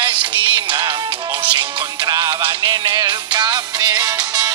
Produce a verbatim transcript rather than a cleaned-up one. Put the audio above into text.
Esquina o se encontraban en el café.